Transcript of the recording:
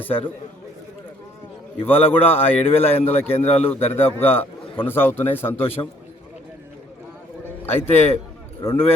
చేశారు. ఇవాళ కూడా ఆ 7,500 కేంద్రాలు దరిదాపుగా కొనసాగుతున్నాయి. సంతోషం. అయితే రెండు